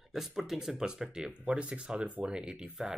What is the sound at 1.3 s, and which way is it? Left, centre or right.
Speech, right.